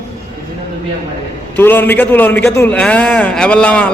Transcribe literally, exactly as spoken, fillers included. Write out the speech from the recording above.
তুলন মিকা তুলন মিকা তুল। হ্যাঁ, এবার লামা।